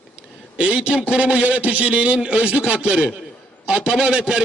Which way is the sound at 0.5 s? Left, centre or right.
Right.